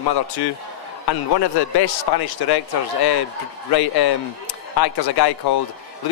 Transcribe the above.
Mother 2, and one of the best Spanish directors, actors, a guy called